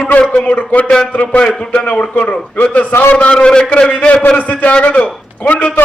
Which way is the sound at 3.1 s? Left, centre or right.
Left.